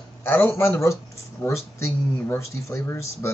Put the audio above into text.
I don't mind the roasty flavors, but.